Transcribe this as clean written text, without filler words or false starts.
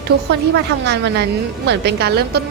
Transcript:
ทุกคนที่มาทำงานวันนั้นเหมือนเป็นการเริ่มต้นใหม่